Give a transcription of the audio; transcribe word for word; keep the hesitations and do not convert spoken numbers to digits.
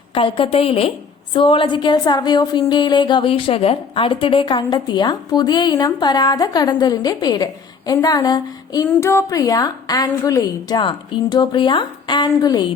കൽക്കത്തയിലെ zoological survey of ഇന്ത്യയിലെ ഗവേഷകർ അടുത്തിടെ കണ്ടെത്തിയ പുതിയ ഇനം പരാത കടന്തലിന്റെ പേര് എന്താണ്? ഇൻഡോപ്രിയ ആൻഗുലേറ്റ. ഇൻഡോപ്രിയ ആൻഗുലേറ്റ.